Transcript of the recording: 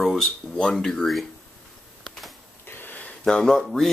Rose 1 degree. Now I'm not